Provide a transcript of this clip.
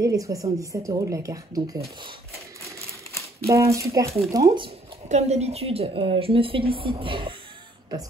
Les 77 € de la carte. Donc, super contente. Comme d'habitude, je me félicite parce